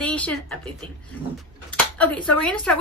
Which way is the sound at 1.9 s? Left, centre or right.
Centre.